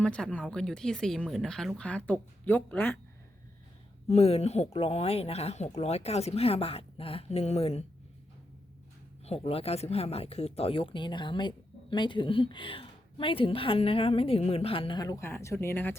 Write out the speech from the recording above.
มาจัดเหมากันอยู่ที่40,000นะคะ ลูกค้าตกยกละ10,600นะคะ695 บาทนะคะ10,695 บาทคือต่อยกนี้นะคะ ไม่ถึงพันนะคะ ไม่ถึงหมื่นพันนะคะ ลูกค้าชุดนี้นะคะ